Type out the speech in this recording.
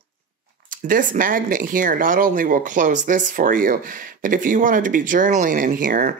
This magnet here not only will close this for you, but if you wanted to be journaling in here,